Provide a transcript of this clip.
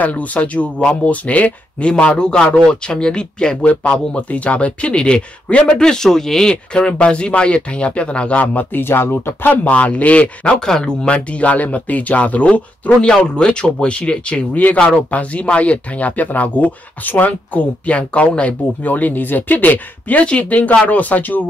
လူဆာဂျိုရာမို့စ်နဲ့နေမာတို့ကတော့ချန်ပီယံလိပြိုင်ပွဲပါဖို့မသေးကြပဲဖြစ်နေတယ်။ Real Madrid ဆိုရင်ကရင်ဘန်ဇီမာရဲ့ဒဏ်ရာပြဿနာကမသေးကြလို့တစ်ဖက်မှာလည်းနောက်ခံလူမန်တီကလည်းမသေးကြသလိုသူတို့နှစ်ယောက်လွဲချော်ပွဲရှိတဲ့အချိန် Real ကတော့ဘန်ဇီမာရဲ့ဒဏ်ရာပြဿနာကိုအစွမ်းကုန်ပြန်ကောင်းနိုင်ဖို့မျှော်လင့်နေဆဲဖြစ်တယ်။ PSG အသင်းကတော့ဆာဂျို